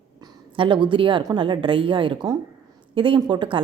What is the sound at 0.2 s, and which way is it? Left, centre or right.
A woman's voice, right.